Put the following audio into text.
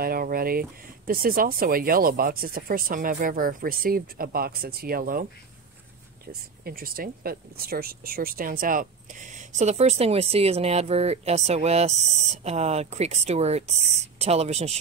Already. This is also a yellow box. It's the first time I've ever received a box that's yellow, which is interesting, but it sure, sure stands out. So the first thing we see is an advert, SOS, Creek Stewart's television